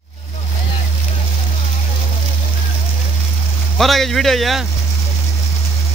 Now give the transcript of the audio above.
फर्क वीडियो ये।